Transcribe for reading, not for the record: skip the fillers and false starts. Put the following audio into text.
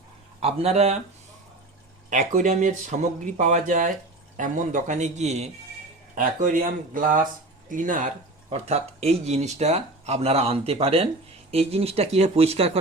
আপনারা অ্যাকোয়ারিয়ামের সামগ্রী পাওয়া যায় এমন দোকানে গিয়ে aquarium glass cleaner, অর্থাৎ এই জিনিসটা আপনারা আনতে পারেন। এই জিনিসটা কীভাবে পরিষ্কার